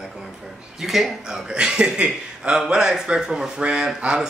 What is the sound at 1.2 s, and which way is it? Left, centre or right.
Speech, centre.